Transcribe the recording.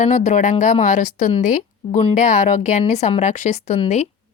దృఢంగా మారుస్తుంది. గుండె ఆరోగ్యాన్ని సంరక్షిస్తుంది.